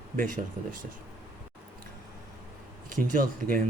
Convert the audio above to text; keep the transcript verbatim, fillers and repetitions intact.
beş arkadaşlar. İkinci altılı ganyan.